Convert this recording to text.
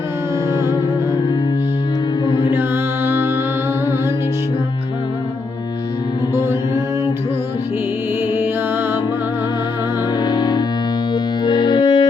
পরাণ সখা বন্ধু হে আমার।